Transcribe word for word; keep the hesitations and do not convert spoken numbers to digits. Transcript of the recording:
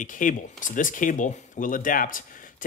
A cable. So this cable will adapt to